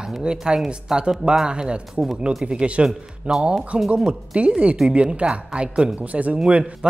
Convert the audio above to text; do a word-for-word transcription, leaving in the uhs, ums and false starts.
Những cái thanh status bar hay là khu vực notification nó không có một tí gì tùy biến cả, icon cũng sẽ giữ nguyên. Và.